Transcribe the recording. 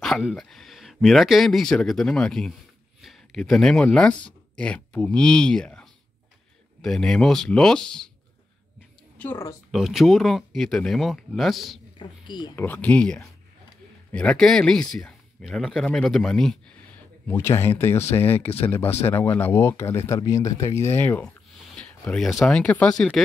Mira qué delicia lo que tenemos aquí. Aquí tenemos las espumillas. Tenemos los churros. Los churros y tenemos las rosquillas. Rosquillas. Mira qué delicia. Mira los caramelos de maní. Mucha gente, yo sé que se les va a hacer agua en la boca al estar viendo este video. Pero ya saben qué fácil que